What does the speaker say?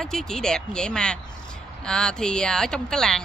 Chứ chỉ đẹp vậy mà. Thì ở trong cái làng.